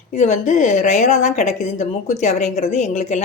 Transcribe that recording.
இது வந்து ரயராக தான் கிடைக்குது இந்த மூக்குத்தி அவரைங்கிறது. எங்களுக்கெல்லாம்.